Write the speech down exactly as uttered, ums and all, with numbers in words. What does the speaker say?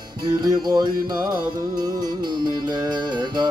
Gülüp oynadım ile.